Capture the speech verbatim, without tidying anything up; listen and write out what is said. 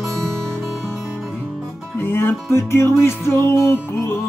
Et un petit ruisseau courant.